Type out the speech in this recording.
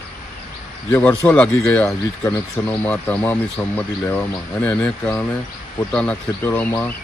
જે વર્ષો લાગી ગયા વીજ કનેક્શનોમાં તમામની સંમતિ લેવામાં અને એને કારણે પોતાના ખેતરોમાં.